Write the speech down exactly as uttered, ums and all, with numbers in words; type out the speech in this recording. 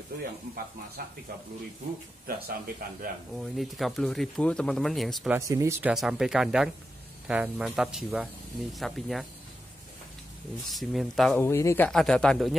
Itu yang empat masak tiga puluh ribu udah sampai kandang. Oh, ini tiga puluh ribu teman-teman, yang sebelah sini sudah sampai kandang dan mantap jiwa ini sapinya. Ini simental. Oh, ini Kak ada tanduknya.